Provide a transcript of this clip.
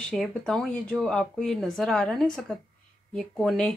Shape बताऊं, ये जो आपको ये नज़र आ रहा है ना इस वक्त, ये कोने।